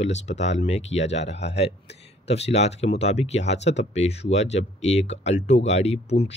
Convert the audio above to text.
अस्पताल में किया जा रहा है। तफसीलात के मुताबिक यह हादसा तब पेश हुआ जब एक अल्टो गाड़ी पुंछ।